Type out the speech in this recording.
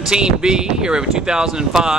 B, here we have a 2005.